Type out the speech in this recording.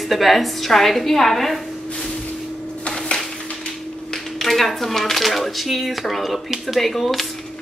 It's the best. Try it if you haven't. I got some mozzarella cheese for my little pizza bagels.